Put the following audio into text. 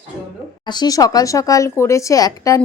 মাসি সকাল সকাল করেছে একটা।